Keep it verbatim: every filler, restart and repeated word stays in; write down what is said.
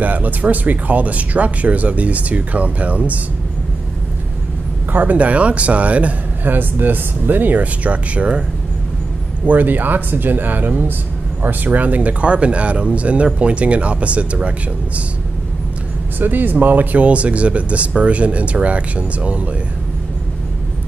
That, let's first recall the structures of these two compounds. Carbon dioxide has this linear structure where the oxygen atoms are surrounding the carbon atoms and they're pointing in opposite directions. So these molecules exhibit dispersion interactions only.